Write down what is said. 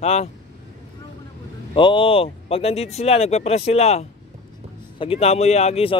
Ha? Oo. Pag nandito sila, nagpe-press sila. Sa gitna mo iagis.